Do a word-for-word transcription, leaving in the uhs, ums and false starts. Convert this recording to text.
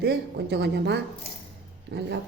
கொஞ்சம் கொஞ்சமாக நல்லா.